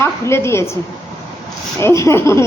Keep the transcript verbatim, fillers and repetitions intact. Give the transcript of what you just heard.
খুলে দিয়েছে। এই।